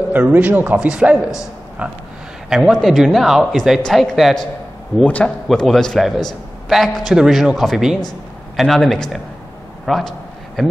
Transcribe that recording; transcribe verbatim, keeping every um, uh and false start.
Original coffee's flavors. Right? And what they do now is they take that water with all those flavors back to the original coffee beans, and now they mix them, right? They